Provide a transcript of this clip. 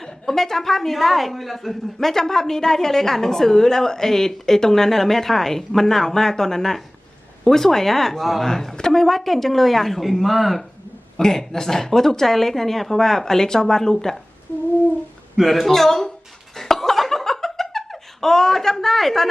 แม่จำภาพนี้ได้ แม่จำภาพนี้ได้ที่อเล็กอ่านหนังสือแล้วไอ้ตรงนั้นน่ะแล้วแม่ถ่ายมันหนาวมากตอนนั้นน่ะอุ้ยสวยอะ Wow. ทำไมวาดเก่งจังเลยอะ เก่งมาก Okej, nästa. โอ้ถูกใจอเล็กนะเนี่ยเพราะว่าอเล็กชอบวาดรูปอะ Nu är det ยง โอ้จำได้ตอน